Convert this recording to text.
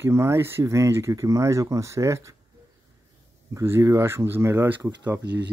Que mais se vende aqui, o que mais eu conserto. Inclusive eu acho um dos melhores cooktops de